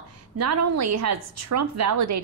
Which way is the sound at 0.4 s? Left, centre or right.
Right.